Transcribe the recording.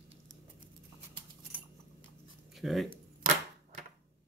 Okay.